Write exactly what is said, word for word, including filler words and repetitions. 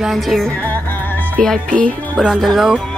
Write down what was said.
Lands here. V I P, but on the low.